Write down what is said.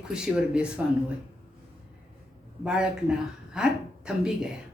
ખુરશી પર બેસવાનું હોય. બાળકના હાથ થંભી ગયા.